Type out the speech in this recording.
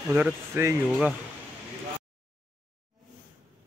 उधर से ही होगा।